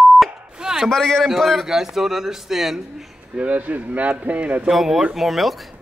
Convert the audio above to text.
Come on. Somebody get him, put it. No, you guys don't understand. Yeah, that's just mad pain. I told you. You want more milk?